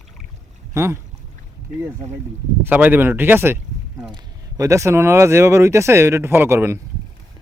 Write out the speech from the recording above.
হ্যাঁ। ঠিক আছে, চাপাই দিন। চাপাই দেবেন, ঠিক আছে? হ্যাঁ। ওই দেখছেন ওনারা যেভাবে রুইতেছে, ওইটা একটু ফলো করবেন।